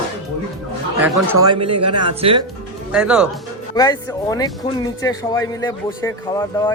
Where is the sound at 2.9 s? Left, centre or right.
Centre.